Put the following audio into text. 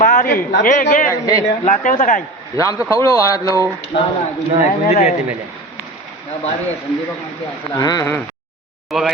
बारी घे घे लाते होतं काय? हे आमचं खवळो वाळातलं. नाही, नाही. हं. बघा.